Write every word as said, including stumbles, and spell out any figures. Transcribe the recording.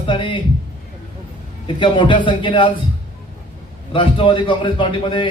आणि इतक्या मोठ्या संख्येने आज राष्ट्रवादी काँग्रेस पार्टीमध्ये.